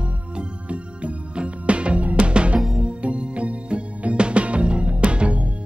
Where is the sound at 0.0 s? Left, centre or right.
Right.